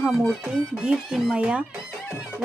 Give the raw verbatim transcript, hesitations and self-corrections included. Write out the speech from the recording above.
Murthy, Gir Thimmaiah.